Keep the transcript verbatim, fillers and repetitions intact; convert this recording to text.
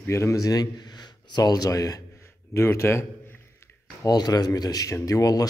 Bu yerimizning zal joyi to'rtta olti razmerda tushgan. Devorlar.